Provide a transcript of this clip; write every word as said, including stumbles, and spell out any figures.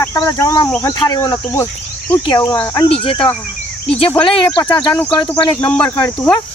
આટલા બધા જવામાં મોહન થાર એવો નતો, બોલ શું કહેવું મારે. અને ડીજે તો, હા, ડીજે ભલે એ પચાસ હજારનું કર્યું તું, પણ એક નંબર કર્યું તું હો.